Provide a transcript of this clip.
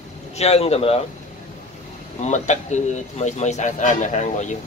ជើងតែម្ដងមកទឹកគឺថ្មីថ្មីស្អាតស្អាតនៅហាងរបស់យើង។